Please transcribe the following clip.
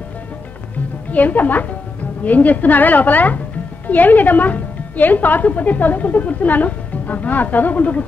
ఏమిటమ్మా? ఏం చేస్తున్నావే లోపల? ఏమి లేదమ్మా, ఏం తోచకపోతే చదువుకుంటూ కూర్చున్నాను. ఆహా, చదువుకుంటూ.